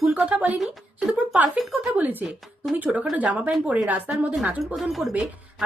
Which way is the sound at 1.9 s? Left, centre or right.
Right.